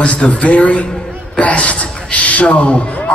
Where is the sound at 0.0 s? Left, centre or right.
Left.